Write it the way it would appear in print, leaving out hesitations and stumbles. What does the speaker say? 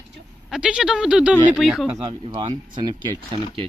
А ти чого додому не поїхав? Як казав Іван, це не в кетч, це не в кетч.